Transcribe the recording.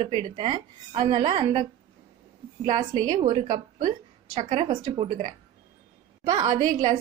எடுத்தேன். அதனால அந்த கிளாஸ்லேயே ஒரு கப்பு சர்க்கரை ஃபஸ்ட்டு போட்டுக்கிறேன். இப்போ அதே கிளாஸ்.